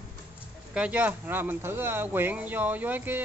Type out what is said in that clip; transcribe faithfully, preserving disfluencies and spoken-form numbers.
Ok chưa? Rồi mình thử quyện vô với cái.